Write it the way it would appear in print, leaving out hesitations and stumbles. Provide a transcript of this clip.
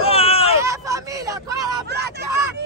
Aê, família, cola pra cá!